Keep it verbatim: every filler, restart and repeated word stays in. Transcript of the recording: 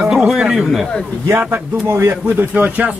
З другої Рівне. Я так думав, як ви до цього часу.